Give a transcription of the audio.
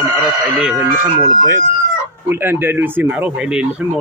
معروف عليه اللحم والبيض، والاندلسي معروف عليه اللحم.